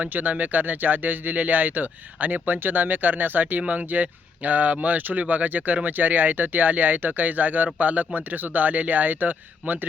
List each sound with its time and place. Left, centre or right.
0.1 s speech: right
3.7 s speech: right